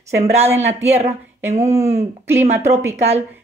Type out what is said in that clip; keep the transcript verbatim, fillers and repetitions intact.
Sembrada en la tierra, en un clima tropical.